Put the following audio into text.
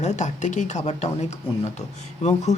হয় তার থেকে এই খাবারটা অনেক উন্নত এবং খুব।